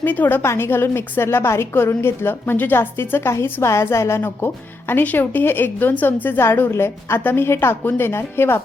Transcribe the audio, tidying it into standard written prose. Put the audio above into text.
मी थोडं पाणी घालून मिक्सरला बारीक करून घेतलं, म्हणजे जास्तीचं काहीच वाया जायला नको. आणि शेवटी हे 1-2 चमचे जाड उरलंय, आता मी हे टाकून देणार, हे.